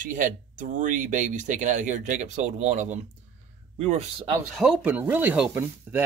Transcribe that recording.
She had 3 babies taken out of here. Jacob sold one of them. I was hoping, really hoping,